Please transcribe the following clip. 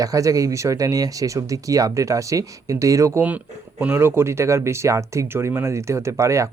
দেখা যাক এই বিষয়টা নিয়ে শেষ অবধি কী আপডেট আসে, কিন্তু এরকম 15 কোটি টাকার বেশি আর্থিক জরিমানা দিতে হতে পারে।